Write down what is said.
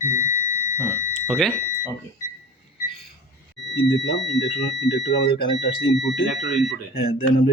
ওকে। ওকে। Pin দেখলাম, inductor আমাদের connect আসছে ইনপুটে। ইন্ডাক্টর ইনপুটে। হ্যাঁ, দেন আমরা।